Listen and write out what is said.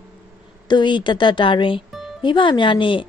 သူ၏တသက်တာတွင် မိဘများနှင့်